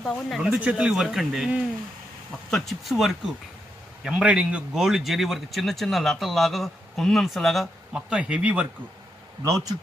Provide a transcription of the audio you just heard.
బాగుందండి. రెండు చేతులకి వర్క్ అండి. మొత్తం chips work, embroidering, gold zari work, చిన్న చిన్న లతల్లాగా, కుందన్స్ లాగా మొత్తం heavy work. Blouse చుట్టూ.